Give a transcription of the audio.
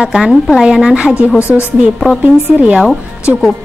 Pelayanan haji khusus di Provinsi Riau cukup.